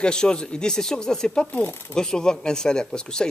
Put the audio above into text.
Quelque chose, il dit c'est sûr que ça c'est pas pour recevoir un salaire, parce que ça.